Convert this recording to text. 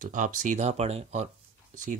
तो आप सीधा पढ़ें और सीधा।